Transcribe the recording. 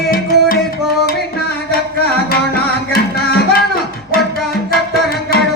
கூடி போவினாதக்கா குணம் கெட்டவனும் ஒட்டஞ்சத்திரங்கடு.